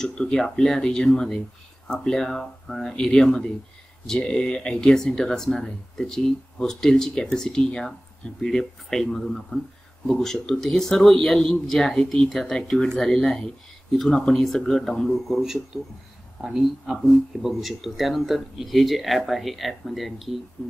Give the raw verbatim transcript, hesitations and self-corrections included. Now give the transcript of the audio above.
शकतो की आपल्या रिजनमध्ये, आपल्या एरियामध्ये जे I T I centre असणार आहे त्याची हॉस्टेलची कॅपॅसिटी ह्या P D F फाईलमधून आपण बघू शकतो. तर हे सर्व या लिंक जे आहे ते इथे आता ॲक्टिवेट झालेलं आहे. इथून आपण हे सगळं डाउनलोड करू शकतो आणि आपण हे बघू शकतो. त्यानंतर हे जे ॲप आहे, ॲपमध्ये आणखी.